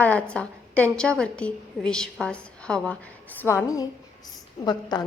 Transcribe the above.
बाळाचा त्यांच्यावरती विश्वास हवा. स्वामी भक्तांनो.